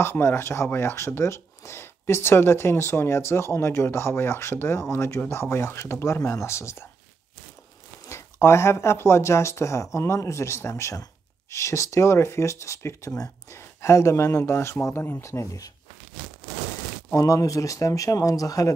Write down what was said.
Baxmayaraq ki, hava yaxşıdır. Biz çöldə tenis oynayacağıq, ona görə də hava yaxşıdır, ona görə də hava yaxşıdır. Bunlar mənasızdır. I have apologized to her. Ondan üzr istəmişəm. She still refused to speak to me. Hələ də mənimlə danışmaqdan imtina eləyir. Ondan üzr istəmişəm, ancaq hələ